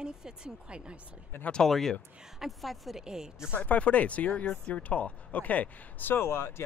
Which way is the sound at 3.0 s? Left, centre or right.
Centre.